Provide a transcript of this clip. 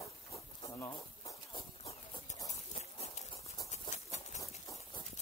No.